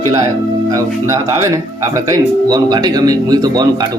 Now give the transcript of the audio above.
પેલા ના આવે ને આપણે કઈ બોનું કાઢી ગમે, હું તો બોનું કાઢું.